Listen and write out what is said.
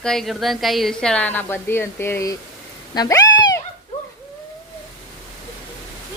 ಕೈ ಗಿಡದನ್ ಕೈ ಇಳ್ಸ್ಯಾಳ, ನಾ ಬಂದೀವಿ ಅಂತೇಳಿ. ನಮ್ಮ.